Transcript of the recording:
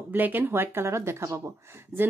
Black and white কালাৰত দেখা পাব।